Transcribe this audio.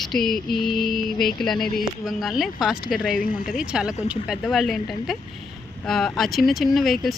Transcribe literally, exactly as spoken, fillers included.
Next ఈ vehicle అనేది ఇవ్వగానే ఫాస్ట్గా డ్రైవింగ్ ఉంటుంది. చాలా కొంచెం పెద్దవాళ్ళు ఏంటంటే ఆ చిన్న చిన్న వెహికల్స్.